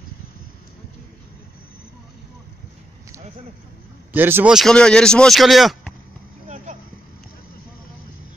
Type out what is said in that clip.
Gerisi boş kalıyor, gerisi boş kalıyor.